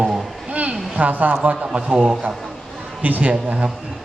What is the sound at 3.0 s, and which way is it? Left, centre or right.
Speech, right.